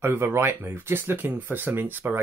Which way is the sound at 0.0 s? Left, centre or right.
Right.